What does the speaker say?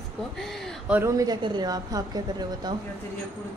इसको। और मम्मी क्या कर रहे हो आप? आप क्या कर रहे हो बताओ?